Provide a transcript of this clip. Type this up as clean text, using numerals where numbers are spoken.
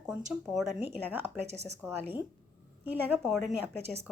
కొంచెం పౌడర్ని ఇలాగా అప్లై చేసేసుకోవాలి. ఇలాగ పౌడర్ని అప్లై చేసుకో.